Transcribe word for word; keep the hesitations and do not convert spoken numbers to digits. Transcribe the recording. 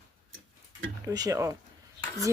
Tu się o.